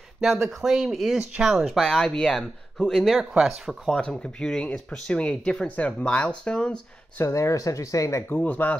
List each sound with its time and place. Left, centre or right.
0.2 s speech: centre
1.8 s speech: centre
4.0 s speech: centre
7.2 s speech: left
8.3 s speech: left